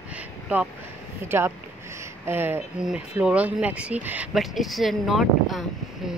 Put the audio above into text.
Top hijab floral maxi, but it's not.